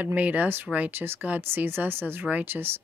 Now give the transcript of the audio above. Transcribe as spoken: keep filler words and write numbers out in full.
Made us righteous. God sees us as righteous.